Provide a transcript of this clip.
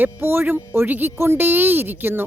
എപ്പോഴും ഒഴുകിക്കൊണ്ടേയിരിക്കുന്നു.